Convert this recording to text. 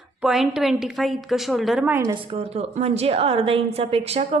0.25 इतकं shoulder minus करतो, म्हणजे अर्धा इंचापेक्षा कमी.